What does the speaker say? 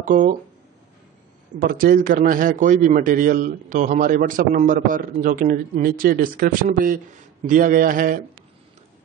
आपको परचेज करना है कोई भी मटेरियल तो हमारे व्हाट्सएप नंबर पर, जो कि नीचे डिस्क्रिप्शन पे दिया गया है।